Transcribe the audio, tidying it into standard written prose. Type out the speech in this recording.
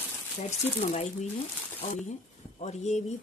Bedsheet मंगाई हुई है और ये भी।